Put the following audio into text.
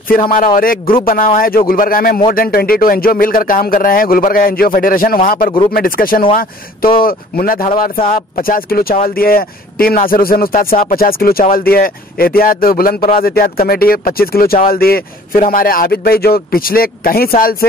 फिर हमारा और एक ग्रुप बना हुआ है जो गुलबर्गा में more than 22 NGO मिलकर काम कर रहे हैं, गुलबर्गा एनजीओ फेडरेशन। वहां पर ग्रुप में डिस्कशन हुआ तो मुन्ना धारवाड़ साहब 50 किलो चावल दिए, टीम नासिर हुसैन उस्ताद साहब 50 किलो चावल दिए, एहतियात बुलंद परवाज एहतियात कमेटी 25 किलो चावल दिए। फिर हमारे आबिद भाई जो पिछले कई साल से